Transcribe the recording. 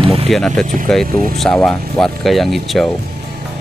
Kemudian ada juga itu sawah warga yang hijau.